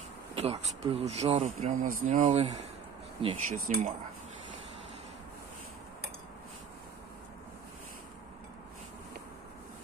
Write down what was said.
Так, з пилу з жару прямо зняли. Ні, ще знімаю.